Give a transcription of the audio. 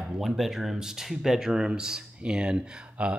One bedrooms, two bedrooms in